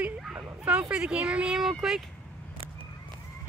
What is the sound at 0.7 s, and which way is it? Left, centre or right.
Speech, centre.